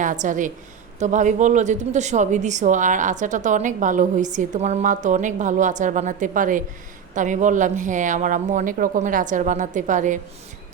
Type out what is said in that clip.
আচারে। তো ভাবি বললো যে তুমি তো সবই দিছো, আর আচারটা তো অনেক ভালো হয়েছে, তোমার মা তো অনেক ভালো আচার বানাতে পারে। তো আমি বললাম হ্যাঁ, আমার আম্মু অনেক রকমের আচার বানাতে পারে।